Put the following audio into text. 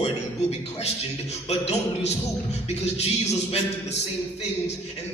Will be questioned, but don't lose hope because Jesus went through the same things and